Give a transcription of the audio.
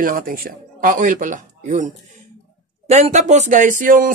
Ng ating shock. Ah, oil pala. Yun. Then tapos guys, yung